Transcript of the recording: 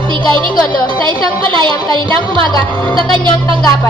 Sigay ni Gondo sa isang panayam kaninang umaga sa kanyang tanggapan.